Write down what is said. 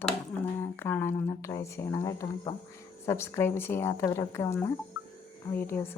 ഒന്ന് കാണാനൊന്ന് ട്രൈ ചെയ്യണം കേട്ടോ. അപ്പം സബ്സ്ക്രൈബ് ചെയ്യാത്തവരൊക്കെ ഒന്ന് വീഡിയോസ്.